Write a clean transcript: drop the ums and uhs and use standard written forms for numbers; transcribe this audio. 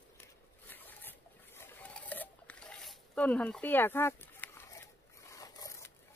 ต้นหันเตี้ยคัก